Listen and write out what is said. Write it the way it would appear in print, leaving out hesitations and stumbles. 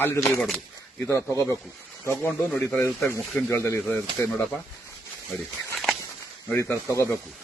ಹಾಲು ಹಿಡಿದಿರಬಾರ್ದು. ಈ ಥರ ತಗೋಬೇಕು. ತಗೊಂಡು ನೋಡಿ, ಈ ಥರ ಇರುತ್ತೆ. ಮುಸ್ಕಿನ ಜೋಳದಲ್ಲಿ ಈ ಥರ ಇರುತ್ತೆ ನೋಡಪ್ಪ. ನೋಡಿ ನೋಡಿ, ಈ ಥರ ತಗೋಬೇಕು.